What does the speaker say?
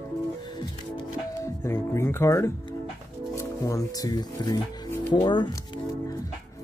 And a green card. 1, 2, 3, 4.